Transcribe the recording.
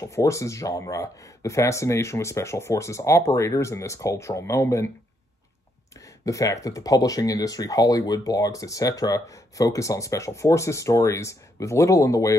Forces genre, the fascination with special forces operators in this cultural moment, the fact that the publishing industry, Hollywood, blogs, etc., focus on special forces stories with little in the way